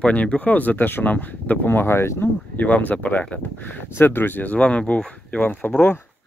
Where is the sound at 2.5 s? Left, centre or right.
Left.